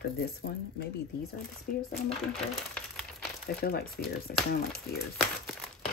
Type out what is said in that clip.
For this one, maybe these are the spears that I'm looking for. They feel like spears. They sound like spears.